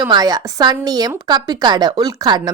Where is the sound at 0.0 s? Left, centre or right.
Centre.